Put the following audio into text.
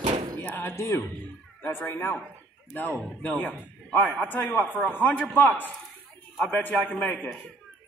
Yeah, I do. That's right now. No, no. Yeah. All right, I'll tell you what, for $100, I bet you I can make it.